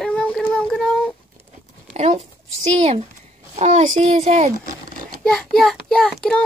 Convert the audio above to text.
Get him out, get him out, get out. I don't see him. Oh, I see his head. Yeah, get on.